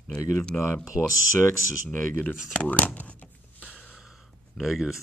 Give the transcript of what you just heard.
Negative 9 plus 6 is negative 3. Negative